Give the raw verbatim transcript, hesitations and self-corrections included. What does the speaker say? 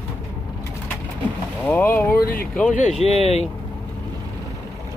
Ó, olho de cão G G, hein?